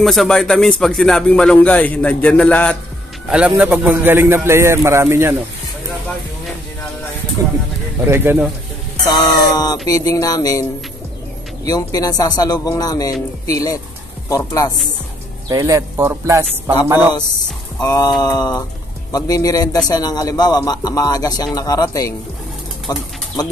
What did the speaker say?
Mo sa vitamins, pag sinabing malunggay, nandyan na lahat. Alam na pag magagaling na player, marami niya, no? Oregano. Sa feeding namin, yung pinasasalubong namin, pellet, 4 plus. Pellet, 4 plus, pang manok. Tapos, magmimirenda siya ng halimbawa, maaga siyang nakarating.